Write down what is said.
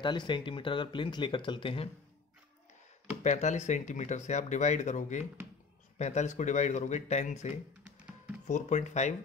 45 centimetre अगर plinth लेकर चलते हैं तो 45 सेंटीमीटर से आप डिवाइड करोगे, 45 को डिवाइड करोगे 10 से, 4.5।